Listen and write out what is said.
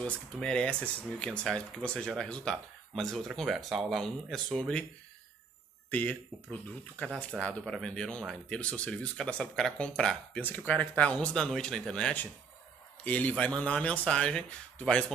Que tu merece esses R$ 1.500 porque você gera resultado. Mas é outra conversa. A aula 1 é sobre ter o produto cadastrado para vender online, ter o seu serviço cadastrado para o cara comprar. Pensa que o cara que está às 11 da noite na internet, ele vai mandar uma mensagem, tu vai responder.